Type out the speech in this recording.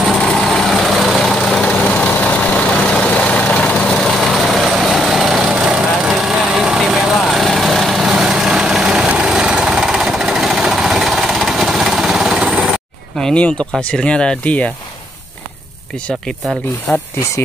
Hasilnya istimewa. Nah, ini untuk hasilnya tadi ya, bisa kita lihat di sini.